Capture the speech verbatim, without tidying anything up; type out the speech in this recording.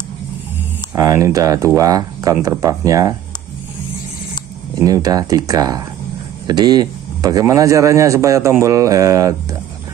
Nah, ini udah dua counterpuffnya, ini udah tiga. Jadi bagaimana caranya supaya tombol eh,